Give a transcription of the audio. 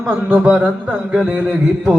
വന്നു പരന്തങ്കലിലകിപ്പോ.